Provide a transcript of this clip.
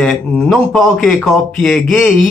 Non poche coppie gay.